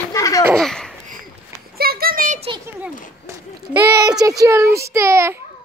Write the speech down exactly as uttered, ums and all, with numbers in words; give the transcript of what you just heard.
Sakın beni çekeyim deme. Eee çekiyorum işte.